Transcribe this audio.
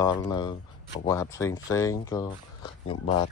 ល់នៅប្រវត្តិផ្សេងផ្សេងក៏ខ្ញុំបាទ។